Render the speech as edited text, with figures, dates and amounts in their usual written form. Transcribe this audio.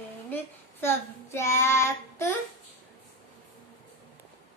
Subject.